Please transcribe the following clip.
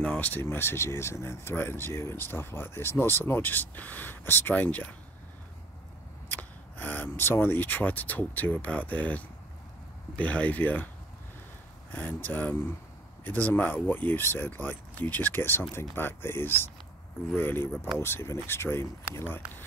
Nasty messages and then threatens you and stuff like this. Not just a stranger, someone that you tried to talk to about their behaviour, and it doesn't matter what you've said, like, you just get something back that is really repulsive and extreme, and you're like,